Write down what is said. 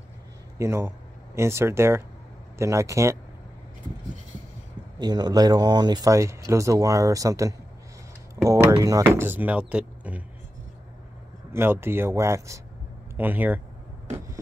you know, insert there, then I can't, you know, later on if I lose the wire or something, or, you know, I can just melt it and melt the wax on here.